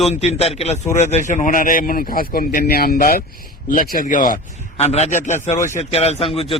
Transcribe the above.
2-3 तारखेला सूर्यदर्शन होणार आहे, म्हणून खास करून त्यांनी अंदाज लक्षात घ्यावा. आणि राज्यातल्या सर्व शेतकऱ्याला सांगू इच्छितो.